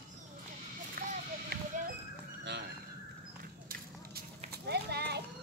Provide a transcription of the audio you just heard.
ขี่สกูตเตอร์ไปดูเด้อ ได้ บ๊ายบาย